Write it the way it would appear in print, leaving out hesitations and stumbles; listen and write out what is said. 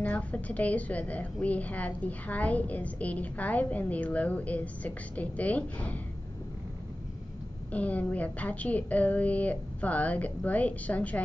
Now for today's weather, we have the high is 85 and the low is 63. And we have patchy early fog, bright sunshine.